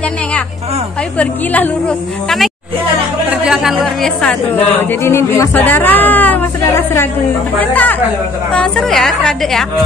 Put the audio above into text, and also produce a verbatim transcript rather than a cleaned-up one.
Janeng ya. Tapi pergilah lurus karena perjuangan luar biasa tuh. Jadi ini rumah saudara, rumah saudara Serade. Ternyata uh, seru ya Serade ya.